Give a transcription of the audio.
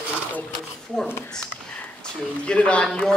April performance to get it on your